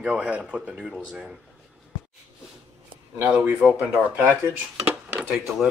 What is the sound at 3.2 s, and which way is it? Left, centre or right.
Speech, right.